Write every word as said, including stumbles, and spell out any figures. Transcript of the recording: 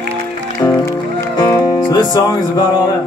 So this song is about all that.